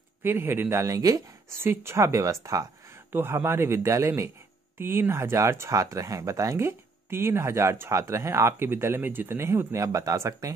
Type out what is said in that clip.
फिर हेडिंग डालेंगे शिक्षा व्यवस्था। तो हमारे विद्यालय में 3000 छात्र हैं, बताएंगे 3000 छात्र हैं। आपके विद्यालय में जितने हैं उतने आप बता सकते हैं।